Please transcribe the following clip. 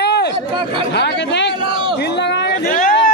खा के देख, दिल लगा के।